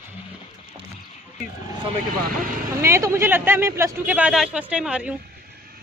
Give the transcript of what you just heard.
समय के बाद। मैं तो मुझे लगता है मैं +2 के बाद आज फर्स्ट टाइम आ रही हूँ।